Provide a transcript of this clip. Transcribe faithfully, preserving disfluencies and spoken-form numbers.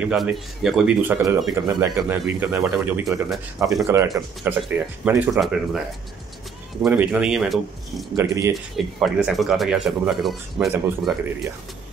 डाल लें या कोई भी दूसरा कलर आपने करना है, ब्लैक करना है, ग्रीन करना है, व्हाटएवर जो भी कलर करना है, आप इसमें कलर ऐड कर, कर सकते हैं। मैंने इसको ट्रांसपेरेंट बनाया है क्योंकि मैंने बेचना नहीं है, मैं तो घर के लिए एक पार्टी ने सैंपल कहा था कि यार सैंपल बना के दो, मैंने सैंपल उसको बना के दे दिया।